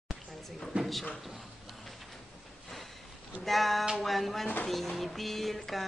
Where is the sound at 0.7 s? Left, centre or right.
Right.